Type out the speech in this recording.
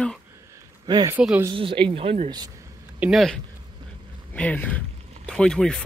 Man, I feel like it was just 1800s. And now, man, 2024.